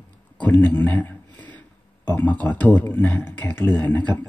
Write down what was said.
คนหนึ่งนะฮะ ออกมาขอโทษนะฮะแขกเหรื่อนะครับ